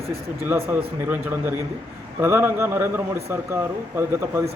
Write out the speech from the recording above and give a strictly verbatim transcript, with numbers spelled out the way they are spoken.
నిరసిస్తూ జిల్లా సదస్సు నిర్వహించడం జరిగింది. ప్రధానంగా నరేంద్ర మోడీ సర్కారు గత పది.